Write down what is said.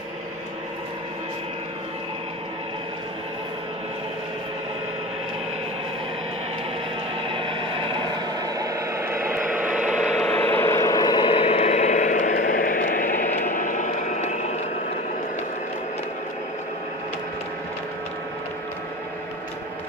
(no speech)